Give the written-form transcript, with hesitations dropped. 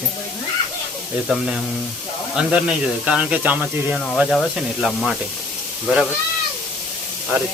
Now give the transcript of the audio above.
એ તમને હું અંદર નહીં જોઈએ, કારણ કે ચામાચીડિયાનો અવાજ આવે છે ને એટલા માટે. બરાબર, આ રીતે.